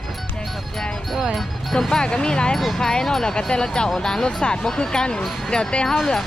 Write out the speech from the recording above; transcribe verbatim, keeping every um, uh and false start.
ใจขอบใจ ด้วยสมป้าก็มีหลายผู้ขายเนาะแล้วก็แต่ละเจ้าร้านรสชาติบ่คือกันเดี๋ยวแต่เฮาเลือก